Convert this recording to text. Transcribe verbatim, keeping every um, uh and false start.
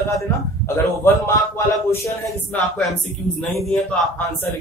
लगा देना। अगर वो वन मार्क वाला क्वेश्चन है जिसमें आपको एमसीक्यूज नहीं दिए तो आप आंसर।